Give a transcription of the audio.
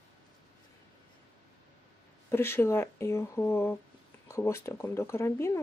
Пришила його хвостиком до карабіну.